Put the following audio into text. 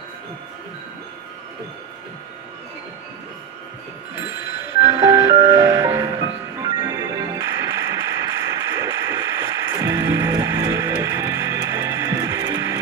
(no speech)